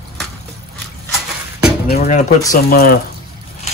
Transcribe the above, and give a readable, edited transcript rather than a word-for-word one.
And then we're going to put some